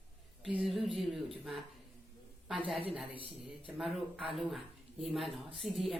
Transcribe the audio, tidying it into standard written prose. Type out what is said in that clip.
ပြည်သူလူထုတွေကိုကျမပန်ကြားချင်တာလေးရှိတယ်။ကျမတို့အားလုံးဟာညီမနော် CDM။